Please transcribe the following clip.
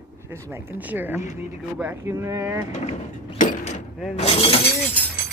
Just making sure. These need to go back in there. And these.